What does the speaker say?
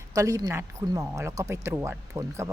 ก็รีบนัดคุณหมอแล้วก็ไปตรวจผลก็